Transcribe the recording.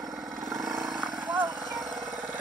Whoa, shit.